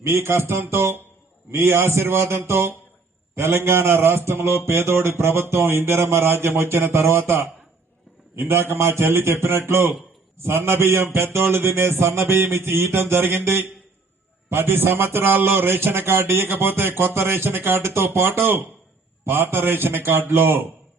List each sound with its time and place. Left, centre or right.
0.0 s a man's voice: right
12.4 s a man's voice: right